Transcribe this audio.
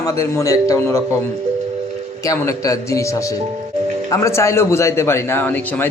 আমাদের মনে একটা অন্যরকম কেমন একটা জিনিস আসে, আমরা চাইলেও বুঝাইতে পারি না অনেক সময়।